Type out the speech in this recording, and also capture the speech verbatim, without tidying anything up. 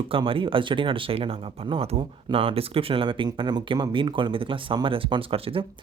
சுக்கா மாதிரி அது செட்டிநாடு ஸ்டைலில் நாங்கள் பண்ணோம். அதுவும் நான் டிஸ்கிரிப்ஷன் எல்லாமே பிங்க் பண்ணேன். முக்கியமாக மீன் குழம்பு இதுக்கெல்லாம் செம்ம ரெஸ்பான்ஸ் கிடச்சிது.